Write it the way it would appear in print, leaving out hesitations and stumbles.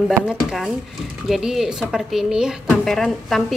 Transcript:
Banget kan? Jadi seperti ini ya tampilan.